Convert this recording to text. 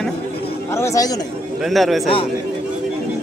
60 size ఉన్నాయి. రెండు 60 size ఉంది.